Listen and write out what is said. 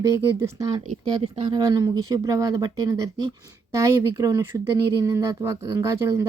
ಬೇಗ ಎದ್ದು ಸ್ನಾನ ಇತ್ಯಾದಿ ಸ್ನಾನಗಳನ್ನು ಮುಗಿಸಿ ಶುಭ್ರವಾದ ಬಟ್ಟೆಯನ್ನು ಧರಿಸಿ ತಾಯಿಯ ವಿಗ್ರಹವನ್ನು ಶುದ್ಧ ನೀರಿನಿಂದ ಅಥವಾ ಗಂಗಾಜಲದಿಂದ.